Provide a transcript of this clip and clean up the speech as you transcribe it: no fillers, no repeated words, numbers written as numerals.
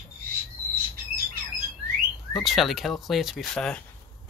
Looks fairly clear, to be fair.